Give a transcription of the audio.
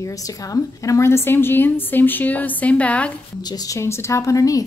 Years to come. And I'm wearing the same jeans, same shoes, same bag, just change the top underneath.